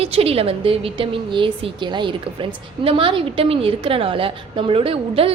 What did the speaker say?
செடியில் வந்து vitamin A, சிகேலாம் இருக்குது ஃப்ரெண்ட்ஸ். இந்த மாதிரி விட்டமின் இருக்கிறனால நம்மளோட உடல்